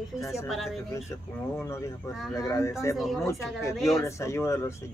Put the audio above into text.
Sacrificio para venir. Como uno dijo, pues le agradecemos mucho, que Dios les ayude a los.